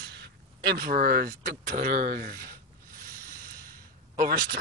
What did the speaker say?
Emperors, dictators, aristocrats.